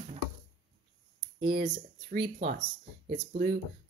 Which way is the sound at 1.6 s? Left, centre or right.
Right.